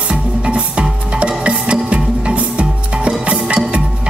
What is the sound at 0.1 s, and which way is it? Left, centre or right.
Music, right.